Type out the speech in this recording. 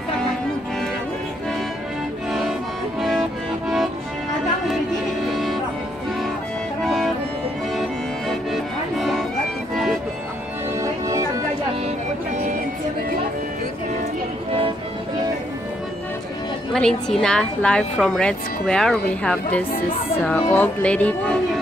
Valentina, live from Red Square. We have this old lady.